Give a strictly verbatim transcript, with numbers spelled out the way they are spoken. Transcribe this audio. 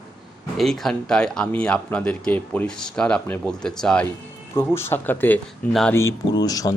এইখানটায় আমি আপনাদেরকে পরিষ্কার আপনি বলতে চাই, প্রভুর সাক্ষাতে নারী পুরুষ।